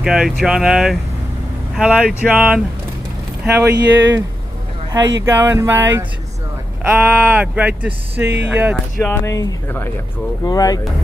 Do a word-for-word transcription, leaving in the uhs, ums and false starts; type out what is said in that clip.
Go, Jono. Hello, John. How are you? How you going, mate? Ah, great to see you, Johnny. How are you, Paul? Great.